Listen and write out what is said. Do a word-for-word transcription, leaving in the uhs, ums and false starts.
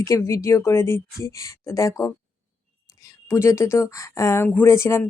Video করে দিচ্ছি। তো দেখো, পুজোতে তো ঘুরেছিলাম।